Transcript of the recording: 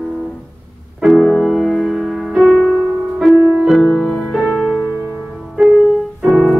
(no speech)